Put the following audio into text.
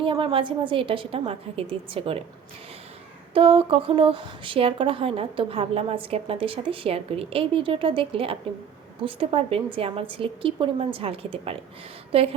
আমার মাঝে মাঝে এটা সেটা মাখা খেতে ইচ্ছে করে, তো কখনো শেয়ার করা হয় না, তো ভাবলাম আজকে আপনাদের সাথে শেয়ার করি। এই ভিডিওটা দেখলে আপনি বুঝতে পারবেন যে আমার ছেলে কি পরিমাণ ঝাল খেতে পারে। তো এখানে।